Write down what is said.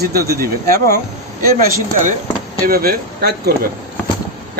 মেশিনটাতে দিবেন এবং এই মেশিনটারে এভাবে কাট করবেন।